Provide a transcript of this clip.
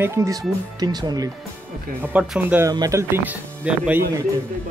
Making these wood things only. Okay. Apart from the metal things, they are buying it.